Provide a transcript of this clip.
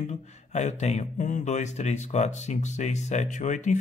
Aí eu tenho 1, 2, 3, 4, 5, 6, 7, 8, enfim.